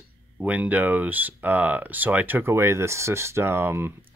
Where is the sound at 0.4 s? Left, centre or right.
Right.